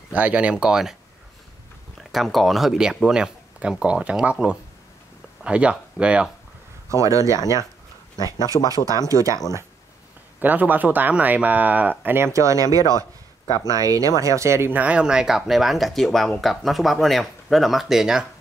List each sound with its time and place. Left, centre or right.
0.1 s speech: centre
2.1 s speech: centre
6.9 s speech: right
8.6 s speech: right
10.4 s speech: right
12.3 s speech: right
13.5 s speech: left
13.7 s speech: right
14.7 s speech: centre